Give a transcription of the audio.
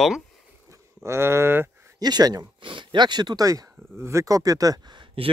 Jesienią. Jak się tutaj wykopie te